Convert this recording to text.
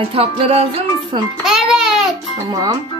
Toplara hazır mısın? Evet. Tamam.